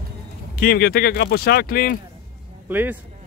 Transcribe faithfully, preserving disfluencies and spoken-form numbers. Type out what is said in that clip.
Kim, can you take a couple shots, Kim? Please.